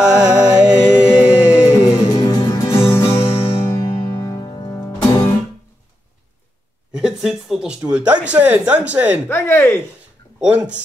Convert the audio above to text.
Jetzt sitzt der Stuhl. Dankeschön, Dankeschön. Danke. Und